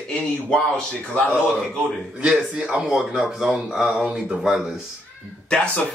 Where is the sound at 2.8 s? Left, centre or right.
Centre.